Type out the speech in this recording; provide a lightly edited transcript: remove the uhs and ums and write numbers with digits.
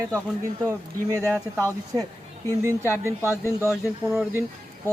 তখন কিন্তু ডিমে দেখা যাচ্ছে তাও দিচ্ছে 3 দিন, 4 দিন, 5 দিন, 10 দিন, 15 দিন।